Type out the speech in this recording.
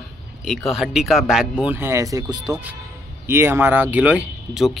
एक हड्डी का बैकबोन है ऐसे कुछ। तो ये हमारा गिलोय जो।